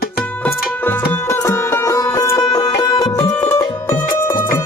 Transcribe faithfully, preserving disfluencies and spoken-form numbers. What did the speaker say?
(no speech)